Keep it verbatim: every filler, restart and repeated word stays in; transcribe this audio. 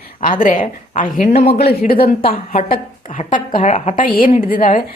ಆದರೆ ಆ ಹೆಣ್ಣು ಮಗಳು ಹಿಡಿದಂಥ ಹಠ ಹಠಕ್ಕೆ ಹಠ ಏನು ಹಿಡಿದಿದ್ದಾಳೆ.